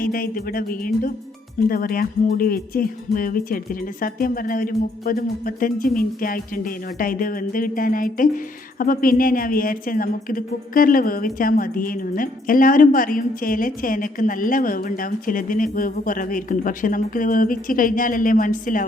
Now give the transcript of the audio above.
ഇതിവിടെ വീണ്ടും എന്താ പറയുക മൂടി വെച്ച് വേവിച്ചെടുത്തിട്ടുണ്ട്. സത്യം പറഞ്ഞാൽ ഒരു 30-35 മിനിറ്റ് ആയിട്ടുണ്ട് കേട്ടോ ഇത് വെന്ത് കിട്ടാനായിട്ട്. അപ്പോൾ പിന്നെ ഞാൻ വിചാരിച്ചത് നമുക്കിത് കുക്കറിൽ വേവിച്ചാൽ മതിയേനു. എല്ലാവരും പറയും ചില ചേനക്ക് നല്ല വേവുണ്ടാവും, ചിലതിന് വേവ് കുറവായിരിക്കും. പക്ഷേ നമുക്കിത് വേവിച്ച് കഴിഞ്ഞാലല്ലേ മനസ്സിലാവും.